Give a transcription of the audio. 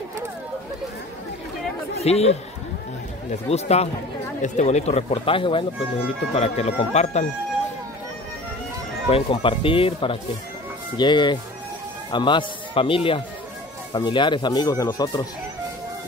Si les gusta este bonito reportaje, bueno, pues los invito para que lo compartan. Pueden compartir para que llegue a más familias, familiares, amigos de nosotros.